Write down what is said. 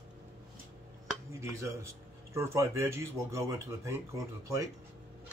These stir-fried veggies will go into the plate.